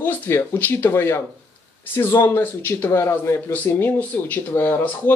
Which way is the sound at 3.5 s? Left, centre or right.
Left.